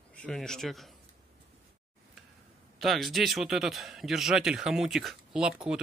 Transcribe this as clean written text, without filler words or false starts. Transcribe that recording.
Все ништяк. Так, здесь вот этот держатель, хомутик, лапку вот.